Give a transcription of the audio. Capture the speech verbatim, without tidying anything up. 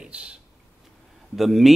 The